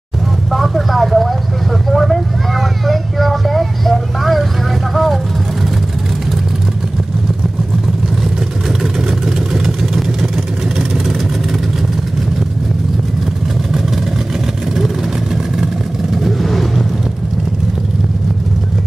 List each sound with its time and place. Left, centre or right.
0.5 s vehicle: centre
8.2 s vehicle: centre
15.3 s vehicle: centre